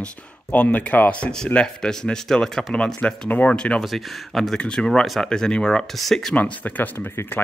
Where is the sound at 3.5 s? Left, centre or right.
Left.